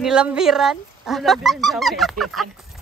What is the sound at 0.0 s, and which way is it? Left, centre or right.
Speech, centre.